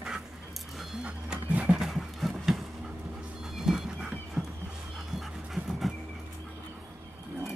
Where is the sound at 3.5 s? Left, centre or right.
Centre.